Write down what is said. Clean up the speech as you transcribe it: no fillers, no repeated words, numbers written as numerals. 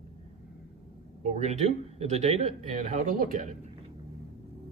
What we're going to do, the data, and how to look at it.